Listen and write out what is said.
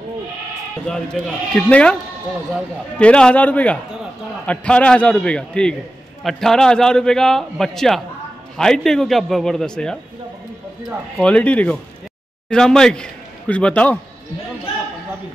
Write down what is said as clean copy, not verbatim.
1000 रुपये का। कितने का? 13,000 रुपये का, 18,000 रुपये का। ठीक है, 18,000 रुपये का बच्चा। हाइट देखो क्या ज़बरदस्त है यार, क्वालिटी देखो। निज़ाम भाई कुछ बताओ।